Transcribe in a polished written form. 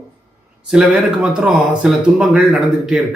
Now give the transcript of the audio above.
சில பேருக்கு மாத்திரம் சில துன்பங்கள் நடந்துக்கிட்டே இருக்கு.